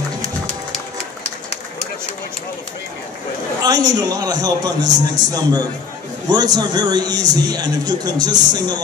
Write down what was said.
We're not sure which Hall of Fame yet. I need a lot of help on this next number. Words are very easy, and if you can just sing along.